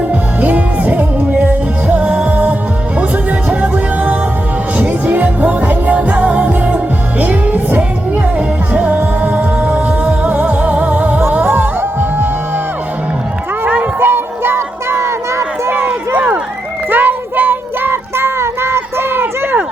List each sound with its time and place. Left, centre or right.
0.1 s music: right
11.4 s music: right
14.0 s music: right
15.9 s run: right
16.9 s child singing: right